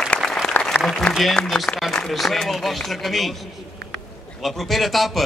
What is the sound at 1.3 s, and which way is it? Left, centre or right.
A man's voice, centre.